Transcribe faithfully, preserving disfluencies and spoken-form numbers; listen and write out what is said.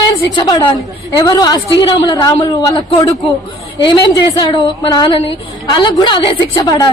శిక్ష పడాలి. ఎవరు ఆ శ్రీరాముల రాములు వాళ్ళ కొడుకు ఏమేం చేశాడో మా నాన్నని, వాళ్ళకు కూడా అదే శిక్ష పడాలి.